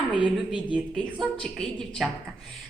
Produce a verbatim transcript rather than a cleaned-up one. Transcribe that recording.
Мої любі дітки, і хлопчики, і дівчатка.